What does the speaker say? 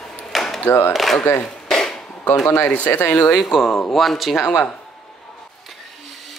Rồi, ok. Còn con này thì sẽ thay lưỡi của One chính hãng vào.